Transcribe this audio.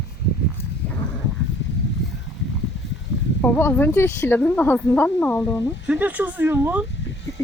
Baba az önce Şila'nın ağzından mı aldı onu? Sen ne çözüyorsun lan?